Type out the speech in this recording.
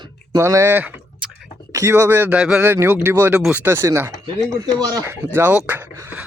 মানে কিভাবে ড্রাইভারের নিয়োগ দিব এটা বুঝতেছি না। যা হোক।